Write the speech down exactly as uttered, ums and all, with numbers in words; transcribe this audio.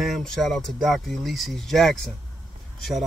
Shout out to Doctor Ulysses Jackson. Shout out.